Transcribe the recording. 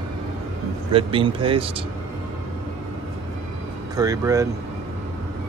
Red bean paste, curry bread.